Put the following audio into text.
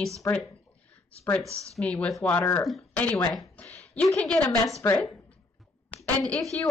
Spritz me with water. Anyway, you can get a Mesprit. And if you